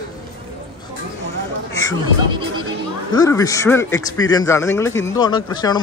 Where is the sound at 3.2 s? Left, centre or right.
Centre.